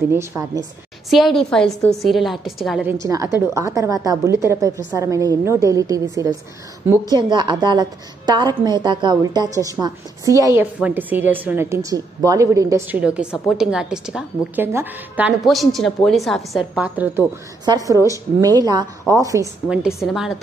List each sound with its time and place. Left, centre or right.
0.1 s a woman's voice: centre
1.1 s a woman's voice: centre